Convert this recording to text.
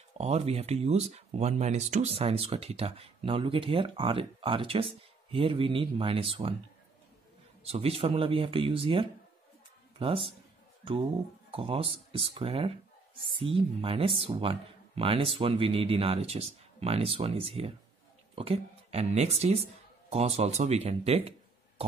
Or we have to use 1 minus 2 sine square theta. Now look at here, RHS, here we need minus 1. So which formula we have to use here? Plus 2 cos square C minus 1. Minus 1 we need in RHS. Minus 1 is here. Okay, and next is cos also we can take.